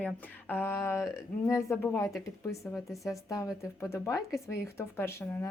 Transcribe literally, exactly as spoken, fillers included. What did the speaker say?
Не забувайте підписуватися, ставити вподобайки свої, хто вперше на